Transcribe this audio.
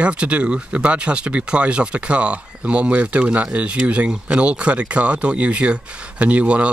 You have to do, the badge has to be prised off the car, and one way of doing that is using an old credit card. Don't use a new one.